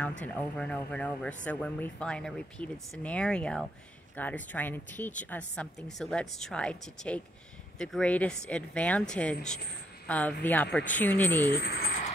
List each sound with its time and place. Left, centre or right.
0.2 s speech: centre
11.5 s speech: left